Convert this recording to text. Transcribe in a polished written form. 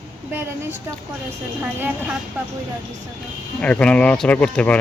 Brain stroke করেছে ভাই, এক হাত পা পইড়া গেছে। এখন আর লড়াচড়া করতে পারে।